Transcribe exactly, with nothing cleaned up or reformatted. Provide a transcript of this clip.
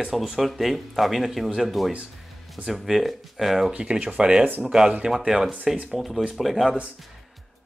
Questão do sorteio, tá vindo aqui no Z dois, você vê é, o que que ele te oferece. No caso, ele tem uma tela de seis ponto dois polegadas,